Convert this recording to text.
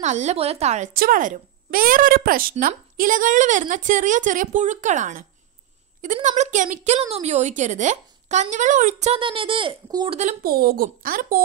നല്ലപോലെ തഴച്ചു വളരും. വേറൊരു പ്രശ്നം ഇലകളിൽ വരുന്ന ചെറിയ ചെറിയ പുഴുക്കളാണ്. ഇതിന് നമ്മൾ കെമിക്കലൊന്നും ഉപയോഗിക്കരുത്. കഞ്ഞിവെള്ളം ഒഴിച്ചാൽ തന്നെ ഇത് കൂടുതലും പോകും. അങ്ങനെ.